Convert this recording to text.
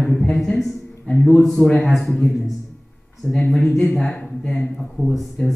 Repentance, and Lord saw it as forgiveness. So then when he did that, then of course there was